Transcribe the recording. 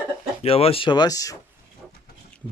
Yavaş yavaş.